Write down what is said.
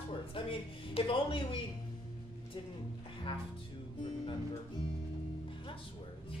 Passwords. I mean, if only we didn't have to remember passwords.